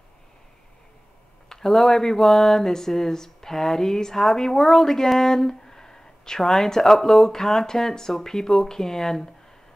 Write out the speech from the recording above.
Hello everyone, this is Patty's Hobby World again, trying to upload content so people can